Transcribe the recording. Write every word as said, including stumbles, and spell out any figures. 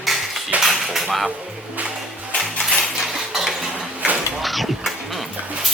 ฉีกมันปูมาครับ อืม